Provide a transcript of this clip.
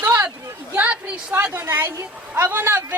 Добре, я прийшла до неї, а вона.